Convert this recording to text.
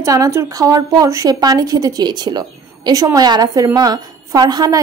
চানাচুর খাওয়ার পর সে পানি খেতে চেয়েছিল। এ সময় আরাফের মা ফারহানা।